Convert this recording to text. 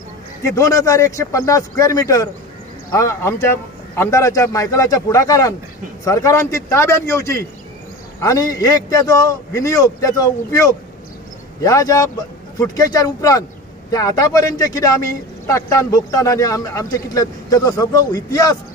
ती 2150 square metre आमच्या आमदाराच्या मायकलाच्या फुडाकारान सरकारान ती ताब्यात घेवची आनी एक तेजो विनियोग, तेजो उपयोग ह्या ज्या सुटकेच्या उपरांत ते आतां पर्यंत जे कितें आमी ताकतान भोगतान आनी आमचे कितले तेजो सगळो इतिहास.